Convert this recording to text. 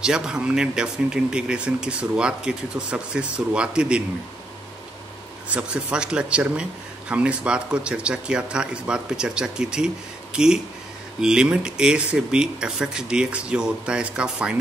जब हमने definite integration की शुरुआत की थी तो सबसे शुरुआती दिन में, सबसे फर्स्ट लेक्चर में हमने इस बात को चर्चा किया था, इस बात पे चर्चा की थी कि लिमिट ए से b f x d x जो होता है इसका फाइनाइट।